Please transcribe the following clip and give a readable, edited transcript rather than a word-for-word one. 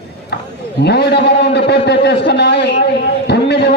మూడవ రౌండ్ పూర్తి చేసుకున్నాయి. 9.